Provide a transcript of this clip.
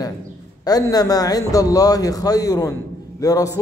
أن ما عند الله خير لرسول.